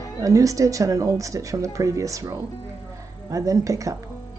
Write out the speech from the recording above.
A new stitch and an old stitch from the previous row. I then pick up.